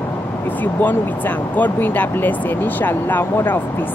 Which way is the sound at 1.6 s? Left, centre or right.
Left.